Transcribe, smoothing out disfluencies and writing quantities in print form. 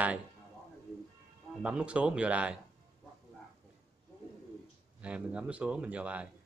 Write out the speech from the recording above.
Mình bấm nút xuống mình vô đài. Nè, mình bấm nút xuống mình dò bài.